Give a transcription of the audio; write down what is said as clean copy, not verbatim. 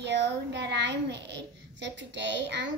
Video that I made. So today I'm